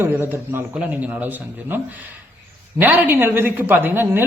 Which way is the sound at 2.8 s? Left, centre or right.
Right.